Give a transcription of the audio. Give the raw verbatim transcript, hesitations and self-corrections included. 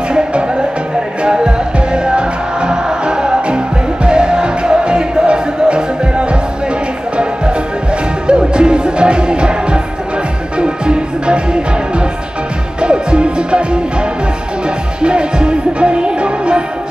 गलत कर डाला तेरा, नहीं तेरा कोई दोष दोष तेरा हुस्न ही जबरदस्त। तू चीज बड़ी है मस्त मस्त, तू चीज बड़ी है मस्त, तू चीज बड़ी है मस्त मस्त, मैं चीज बड़ी हूँ मस्त।